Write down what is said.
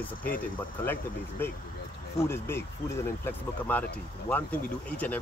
Participating, but collectively it's big. Food is big. Food is an inflexible commodity. One thing we do each and every